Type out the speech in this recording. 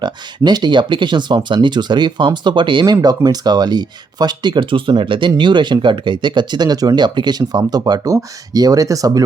Next ఈ applications forms అన్నీ చూసారు. ఈ ఫామ్స్తో పాటు ఏమేమి డాక్యుమెంట్స్ కావాలి? ఫస్ట్ ఇక్కడ చూస్తున్నట్లయితే న్యూ రేషన్ కార్డుకి అయితే ఖచ్చితంగా చూడండి, అప్లికేషన్ ఫామ్తో పాటు ఎవరైతే సభ్యులు.